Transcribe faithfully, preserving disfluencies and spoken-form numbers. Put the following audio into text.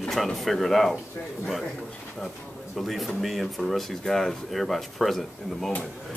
You're trying to figure it out, but I believe for me and for the rest of these guys, everybody's present in the moment.